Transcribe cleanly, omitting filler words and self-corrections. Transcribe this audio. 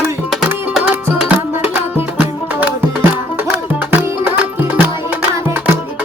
2 বছর আমার লগে প্রেম করিয়া, তুই নাকি ময়নারে করবি।